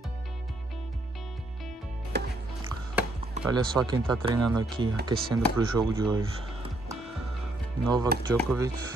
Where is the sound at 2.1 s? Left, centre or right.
Right.